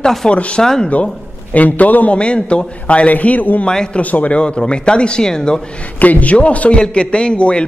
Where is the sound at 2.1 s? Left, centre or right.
Left.